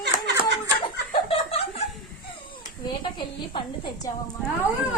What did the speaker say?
వేటకెళ్ళి పండు తెచ్చామమ్మా.